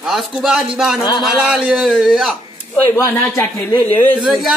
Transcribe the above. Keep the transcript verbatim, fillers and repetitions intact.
Asikubali bana, una malali wewe. Ah. Wewe bwana, acha kelele wewe. Kelele.